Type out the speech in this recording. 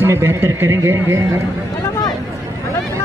में बेहतर करेंगे।